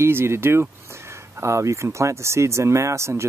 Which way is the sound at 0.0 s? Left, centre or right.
Right.